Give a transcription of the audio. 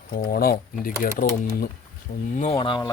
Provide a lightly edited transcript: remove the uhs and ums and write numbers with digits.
ഹോണോ ഇൻഡിക്കേറ്ററോ ഒന്നും ഓണാവാനുള്ള.